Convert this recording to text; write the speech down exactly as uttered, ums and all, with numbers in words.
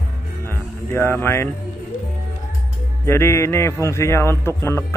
Nah, dia main. Jadi ini fungsinya untuk menekan.